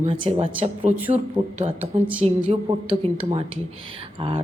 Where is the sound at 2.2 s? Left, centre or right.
Right.